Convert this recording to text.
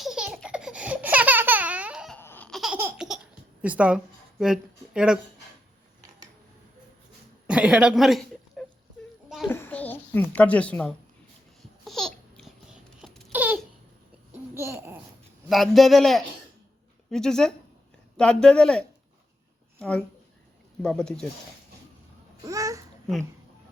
ఇస్తావు. వెయిట్, ఏడకు ఏడకు మరి. కట్ చేస్తున్నావు. దద్దేదేలే చూసే దద్దేదేలే. ఆగు, బాబా తీసేస్తా.